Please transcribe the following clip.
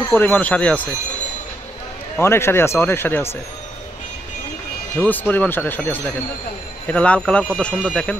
পরিমাণ শাড়ি আছে, অনেক শাড়ি আছে, অনেক শাড়ি আছে, হিউজ পরিমাণ শাড়ি আছে। দেখেন এটা লাল কালার কত সুন্দর দেখেন।